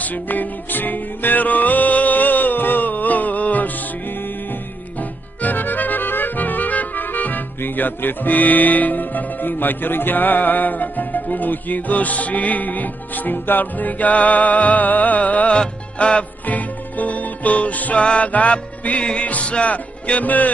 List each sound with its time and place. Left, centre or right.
0.0 s music: left
5.4 s music: left